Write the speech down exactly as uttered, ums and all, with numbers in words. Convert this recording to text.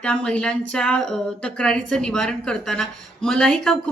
त्या महिलांच्या अ, तक्रारीचं निवारण करताना मलाही का खूप.